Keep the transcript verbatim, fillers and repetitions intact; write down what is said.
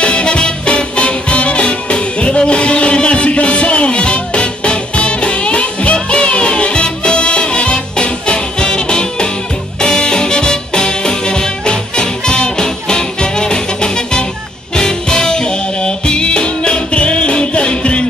The Revolutionary Mexican Song. Carabina treinta y tres.